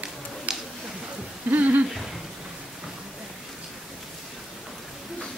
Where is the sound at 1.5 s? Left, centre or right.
Right.